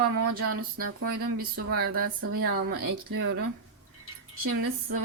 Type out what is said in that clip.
Tavamı ocağın üstüne koydum. Bir su bardağı sıvı yağımı ekliyorum. Şimdi sıvı